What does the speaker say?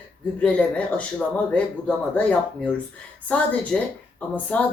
Gübreleme, aşılama ve budama da yapmıyoruz. Sadece ama sadece.